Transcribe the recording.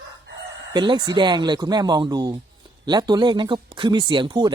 เป็นเลขสีแดงเลยคุณแม่มองดู และตัวเลขนั้นก็คือมีเสียงพูด